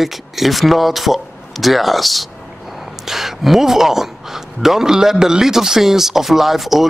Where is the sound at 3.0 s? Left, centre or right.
Centre.